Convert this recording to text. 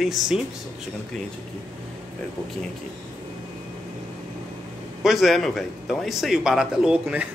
Bem simples. Chegando cliente aqui. Espera um pouquinho aqui. Pois é, meu velho. Então é isso aí, o barato é louco, né?